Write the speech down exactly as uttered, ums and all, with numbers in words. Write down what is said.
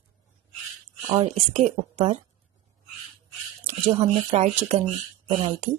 और इसके ऊपर जो हमने फ्राइड चिकन बनाई थी।